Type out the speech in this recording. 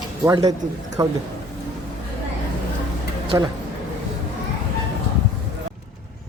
वाढल्या ते खाऊ दे. चला.